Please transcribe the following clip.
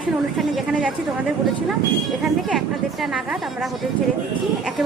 অনুষ্ঠানে যেখানে যাচ্ছি তোমাদের বলেছিলাম, এখান থেকে 1টা 1:30 নাগাদ আমরা হোটেল ছেড়ে দিচ্ছি। একেবারে।